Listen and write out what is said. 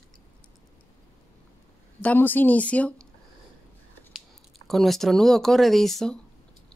Damos inicio con nuestro nudo corredizo.